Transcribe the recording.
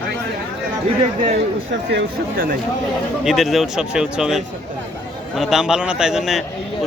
ঈদের যে উৎসব সে উৎসবটা নাই। ঈদের যে উৎসব সে উৎসবের মানে দাম ভালো না, তাই জন্য।